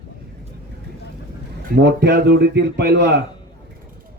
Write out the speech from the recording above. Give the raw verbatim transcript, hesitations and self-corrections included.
मोठ्या जोडीतील पैलवान.